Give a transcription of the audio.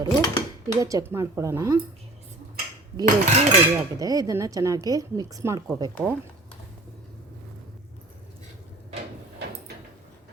ಈಗ ಚೆಕ್ ಮಾಡ್ಕೊಳ್ಳೋಣ. ಗೀ ರೈಸು ರೆಡಿಯಾಗಿದೆ. ಇದನ್ನು ಚೆನ್ನಾಗಿ ಮಿಕ್ಸ್ ಮಾಡ್ಕೋಬೇಕು.